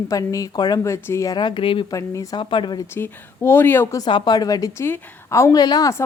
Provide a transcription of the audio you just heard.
பண்ணி குழம்பு வச்சு எறா கிரேவி பண்ணி சாப்பாடு வடித்து ஓரியோவுக்கு சாப்பாடு வடித்து அவங்களெல்லாம்.